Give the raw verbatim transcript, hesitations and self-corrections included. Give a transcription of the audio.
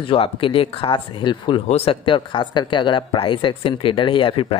जो आपके लिए खास हेल्पफुल हो सकते हैं। और खास करके अगर आप price action trader है या फिर।